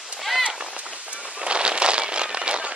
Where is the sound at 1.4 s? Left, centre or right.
Right.